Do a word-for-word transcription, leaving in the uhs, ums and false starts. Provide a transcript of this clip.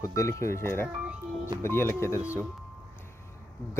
खुद दे लिखे होए शेर ऐ, जे बधिया लग्गे ते दस्सेओ।